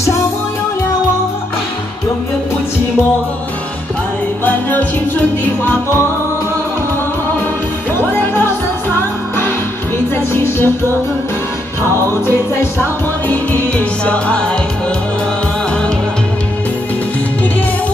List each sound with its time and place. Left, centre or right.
4.5 s music: left
8.1 s music: left
10.1 s music: left
13.3 s music: left